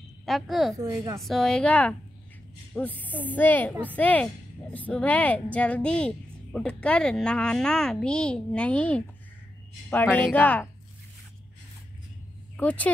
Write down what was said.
तक सोएगा। उसे सुबह जल्दी उठकर नहाना भी नहीं पड़ेगा। कुछ।